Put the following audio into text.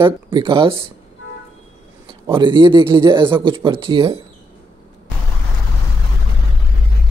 विकास। और ये देख लीजिए ऐसा कुछ पर्ची है।